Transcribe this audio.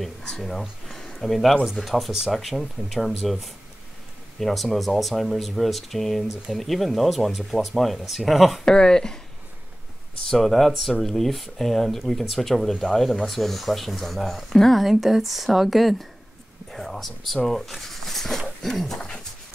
Genes, you know? I mean, that was the toughest section in terms of, you know, some of those Alzheimer's risk genes, and even those ones are plus minus, you know? Right. So that's a relief, and we can switch over to diet unless you had any questions on that. No, I think that's all good. Yeah, awesome. So.